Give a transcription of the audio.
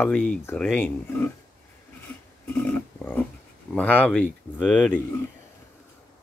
Mojave Green. Well, Mojave Verde.